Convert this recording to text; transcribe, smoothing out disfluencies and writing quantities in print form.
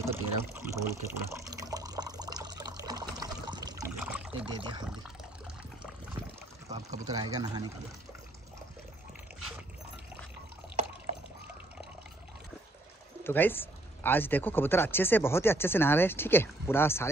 तो दे रहा हूँ घोल के पूरा, एक दे दिया हल्दी। तो आप कबूतर आएगा नहाने के लिए। तो गाइस आज देखो कबूतर अच्छे से, बहुत ही अच्छे से नहा रहे हैं, ठीक है। पूरा सारे।